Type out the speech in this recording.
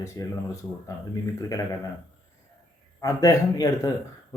നമ്മുടെ സുഹൃത്താണ്, ഒരു മിമിക്രി കലാകാരനാണ്. അദ്ദേഹം ഈ അടുത്ത്